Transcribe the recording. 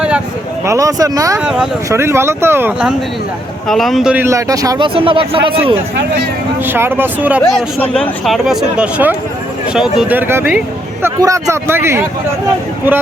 ভালো আছেন না? শরীর ভালো তো? আলহামদুলিল্লাহ। আলহামদুলিল্লাহ। এটা ষাড় বাছুর না বাকনা বাছুর? ষাড় বাছুর। আপনারা শুনলেন, ষাড় বাছুর দর্শক, সব দুধের গাবি। তা কুরাত জাত নাকি? কুরাত।